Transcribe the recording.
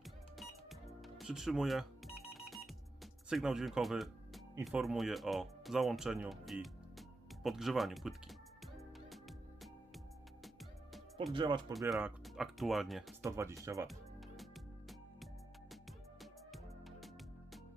Przytrzymuję. Sygnał dźwiękowy informuje o załączeniu i podgrzewaniu płytki. Podgrzewacz pobiera aktualnie 120 W.